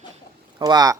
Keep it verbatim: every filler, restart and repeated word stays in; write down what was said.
เพราะว่า